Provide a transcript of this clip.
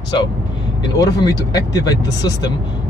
So, in order for me to activate the system,